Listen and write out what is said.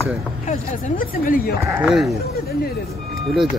حاج حسن لا تسمع ليا. اي. ولاد علال. ولاد.